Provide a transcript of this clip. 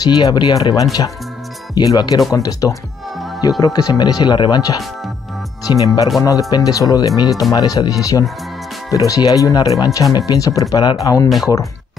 Sí habría revancha. Y el Vaquero contestó: yo creo que se merece la revancha. Sin embargo, no depende solo de mí de tomar esa decisión, pero si hay una revancha me pienso preparar aún mejor.